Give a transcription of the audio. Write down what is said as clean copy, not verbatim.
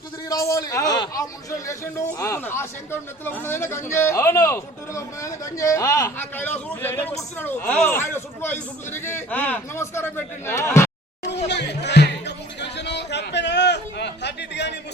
తిరిగి రావాలి. ఆ మనుషులు లేచిండు. ఆ శంకరుడు నెత్తిలో ఉన్నదైనా గంగే, చుట్టూరుగా ఉన్నదైనా గంగే. ఆ కైలాసంలో శంకరుడు కూర్చున్నాడు. ఆయన చుట్టూ ఐదు చుట్టూ తిరిగి నమస్కారం పెట్టిండు. ఇంకా మూడు గెలిచిన. తప్పేనా? అటు ఇటు కానీ.